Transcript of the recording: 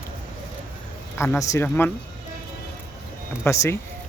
আনাসির Rahman Abbasi.